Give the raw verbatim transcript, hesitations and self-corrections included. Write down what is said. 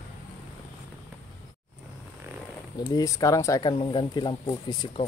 Jadi sekarang saya akan mengganti lampu Fisicom.